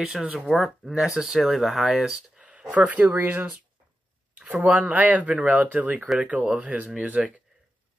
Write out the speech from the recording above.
Weren't necessarily the highest, for a few reasons. For one, I have been relatively critical of his music.